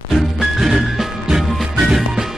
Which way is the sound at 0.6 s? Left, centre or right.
Centre.